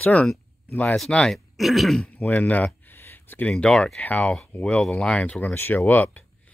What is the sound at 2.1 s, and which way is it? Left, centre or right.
Speech, left.